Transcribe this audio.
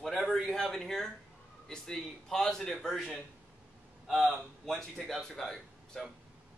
Whatever you have in here is the positive version once you take the absolute value. So.